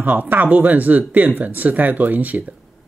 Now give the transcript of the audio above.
大部分是淀粉吃太多引起的。